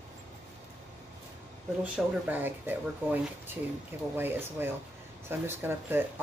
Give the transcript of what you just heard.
Little shoulder bag that we're going to give away as well. So I'm just going to put